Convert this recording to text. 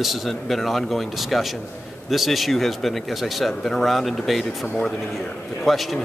This has been an ongoing discussion. This issue has been, as I said, been around and debated for more than a year. The question